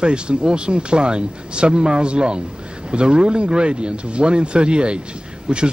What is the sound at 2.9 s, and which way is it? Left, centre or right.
Speech, right.